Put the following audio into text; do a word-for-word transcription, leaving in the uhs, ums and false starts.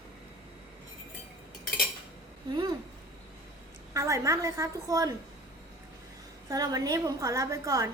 อืม อร่อยมากเลยครับทุกคน สำหรับวันนี้ผมขอลาไปก่อน